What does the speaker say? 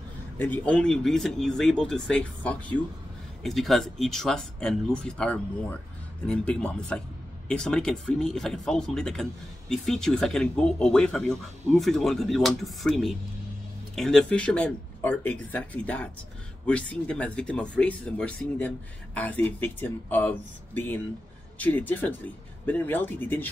And the only reason he's able to say fuck you is because he trusts in Luffy's power more than in Big Mom. It's like, if somebody can free me, if I can follow somebody that can defeat you, if I can go away from you, Luffy's the one going to be the one to free me. And the fishermen are exactly that. We're seeing them as victim of racism. We're seeing them as a victim of being treated differently. But in reality, they didn't.